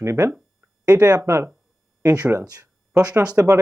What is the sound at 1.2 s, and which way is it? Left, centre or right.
Speech, right.